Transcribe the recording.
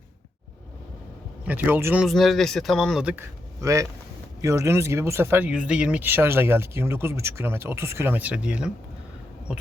Evet, yolculuğumuzu neredeyse tamamladık ve gördüğünüz gibi bu sefer %22 şarjla geldik. 29,5 kilometre, 30 kilometre diyelim.